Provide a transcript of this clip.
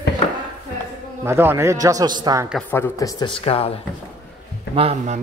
Madonna, io già sono stanca a fare tutte queste scale. Mamma mia.